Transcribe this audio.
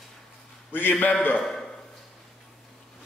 We remember.